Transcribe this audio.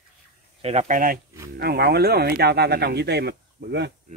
Rồi đập cây này. Nó không bảo cái lứa mà mày cho tao trồng dưới tê mà bự.